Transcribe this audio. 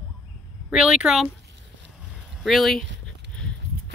Really, Chrome? Really?